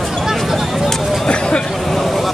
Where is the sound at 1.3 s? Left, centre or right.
Left.